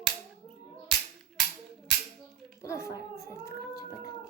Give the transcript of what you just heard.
Bu da farklı ses çıkartıyor. Bakın.